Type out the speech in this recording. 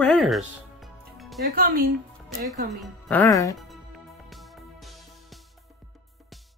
Rares. They're coming. They're coming. Alright.